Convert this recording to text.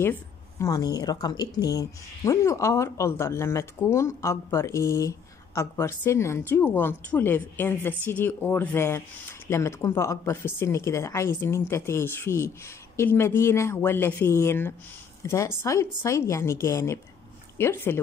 Money. رقم 2، when you are older، لما تكون أكبر إيه؟ أكبر سنا، do you want to live in the city or the، لما تكون بقى أكبر في السن كده عايز إن أنت تعيش في المدينة ولا فين؟ The side، side يعني جانب. Earth.